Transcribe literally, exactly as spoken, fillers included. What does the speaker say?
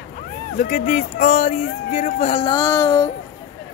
Look at this. Oh, this beautiful. Hello.